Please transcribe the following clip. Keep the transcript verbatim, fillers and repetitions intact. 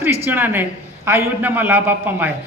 ત્રીસ જણાને આ યોજનામાં લાભ આપવામાં આવ્યા.